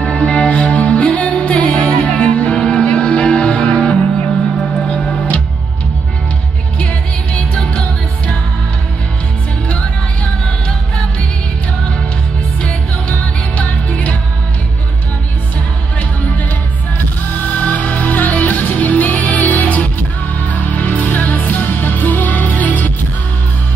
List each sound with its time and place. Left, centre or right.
0.0 s music: left
13.6 s music: left
17.6 s music: left